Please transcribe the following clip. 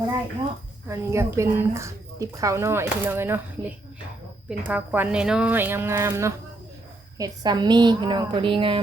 ได้เนาะ อันนี้ก็เป็นติบข้าวน้อยพี่น้องเอ้ยเนาะนี่ เป็นผ้าขวัญน้อยๆงามๆเนาะ เห็ดซัมมี่พี่น้องพอดีงาม